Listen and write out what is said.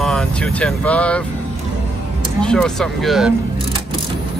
On 210.5. Show us something good.